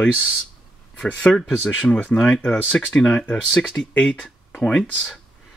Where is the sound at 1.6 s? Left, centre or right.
Centre.